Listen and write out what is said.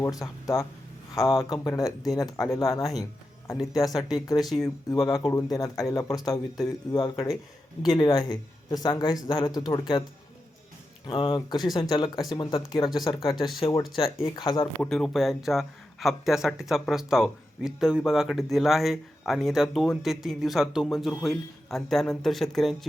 शेवटचा हप्ता हा कंपन्यांना देण्यात आलेला नाही आणि त्यासाठी कृषी विभागाकडून देण्यात आलेला प्रस्ताव वित्त विभागाकडे गेलेला आहे. तर सांगायचं झालं तर थोडक्यात कृषी संचालक असे म्हणतात की राज्य सरकारच्या शेवटच्या 1000 कोटी रुपयांच्या हप्त्यासाठीचा प्रस्ताव वित्त विभागाकडे दिला आहे आणि येत्या 2 ते 3 दिवसात तो मंजूर होईल आणि त्यानंतर शेतकऱ्यांची.